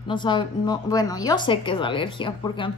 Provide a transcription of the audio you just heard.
No sabe, no, bueno, yo sé que es alergia porque